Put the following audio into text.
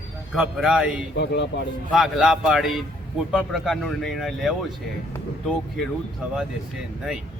ગભરાઈ, ભાગલા પાડી કોઈ પણ પ્રકારનો નિર્ણય લેવો છે તો ખેડૂત થવા દેશે નહીં.